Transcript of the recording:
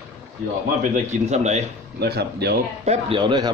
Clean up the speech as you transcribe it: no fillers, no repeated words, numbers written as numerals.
สิออกมาเป็นตากินส่ำใดนะครับ เดี๋ยวแป๊บเดียวเด้อครับ